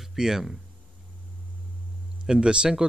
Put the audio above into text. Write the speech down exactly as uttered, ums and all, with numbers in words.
P M. And the second